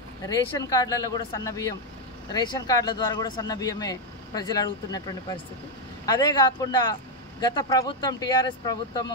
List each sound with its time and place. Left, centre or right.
0.3 s speech: centre